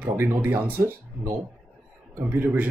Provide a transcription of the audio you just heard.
Probably know the answer, no. Computer vision.